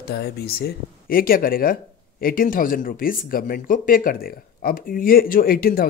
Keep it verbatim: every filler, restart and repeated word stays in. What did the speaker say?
है बी से। ये क्या करेगा, eighteen thousand rupees government को पे कर देगा। अब ये जो एटीन।